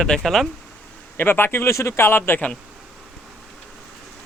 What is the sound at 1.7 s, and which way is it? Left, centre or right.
Speech, left.